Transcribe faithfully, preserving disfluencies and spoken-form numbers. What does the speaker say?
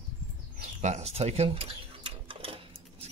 That has taken.